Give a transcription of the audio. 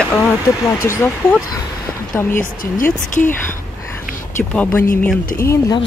Ты платишь за вход, там есть детский, типа абонемент, и для